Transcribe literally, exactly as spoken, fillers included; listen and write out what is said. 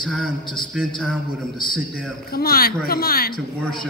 Time to spend time with him, to sit down, to Come on, come on. pray, to worship.